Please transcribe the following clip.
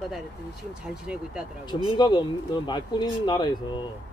거다 이랬더니 지금 잘 지내고 있다더라고요. 전문가가 없는 말뿐인 나라에서.